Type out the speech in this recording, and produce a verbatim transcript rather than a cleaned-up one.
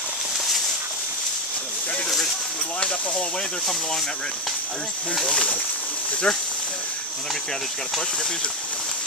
Gotta do the ridge. We're lined up the whole way. They're coming along that ridge. There's pink over there. Is there? Yeah. Well, let me see. I just gotta push or get patient.